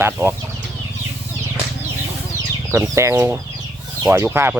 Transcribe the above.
ตัดออก เพิ่นแต่ง ก่อยูคาเพิ่น